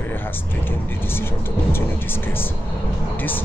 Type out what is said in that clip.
Has taken the decision to continue this case. This.